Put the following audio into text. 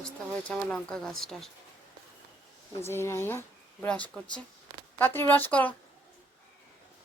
অবস্থা হয়েছে আমার লঙ্কা গাছটার। এই যে ইনাইয়া ব্রাশ করছে, তাড়াতাড়ি ব্রাশ করো।